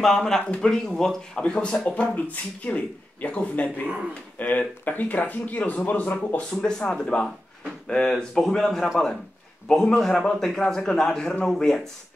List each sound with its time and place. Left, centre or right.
0.0 s a man's voice: centre; by 6.1 s left
6.5 s a man's voice: centre